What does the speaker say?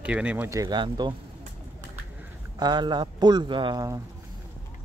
Aquí venimos llegando a la pulga.